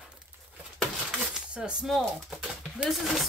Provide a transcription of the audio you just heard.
It's small. This is a